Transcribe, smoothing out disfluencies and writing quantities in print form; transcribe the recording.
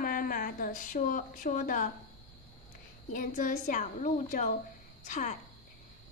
妈妈的说的，沿着小路走，踩。